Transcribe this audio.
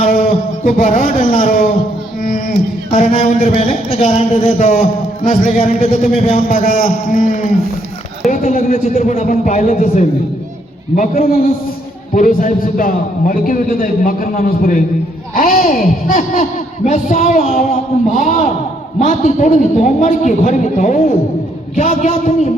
खूप बरं वाटेल ना रो. अरे नाही, उंदीर मेले तर गॅरंटी देतो, नसली गॅरंटी तर तुम्ही घेऊन बघा. देवाचं लग्न चित्रपट आपण पाहिलंच असेल. मकरंद अनासपुरे साहेब सुद्धा मडके विकत आहेत. मकरंद अनासपुरे. ए, मैं सावळा कुंभार, माती तोडवितो, मडके घडवितो. घ्या घ्या तुम्ही.